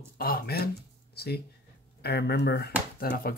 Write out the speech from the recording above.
Oh man, see, I remember that I forgot.